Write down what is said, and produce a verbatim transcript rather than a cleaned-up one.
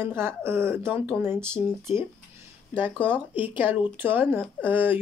Euh, dans ton intimité, d'accord? Et qu'à l'automne, euh,